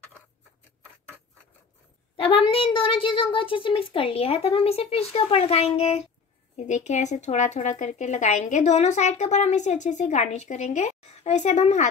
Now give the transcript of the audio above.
तब हमने इन दोनों चीज़ों को अच्छे से मिक्स कर लिया है। तब हम इसे फिश के ऊपर लगाएंगे। ये देखिए, ऐसे थोड़ा थोड़ा करके लगाएंगे दोनों साइड के ऊपर। हम इसे अच्छे से गार्निश करेंगे और इसे अब हम हाथ।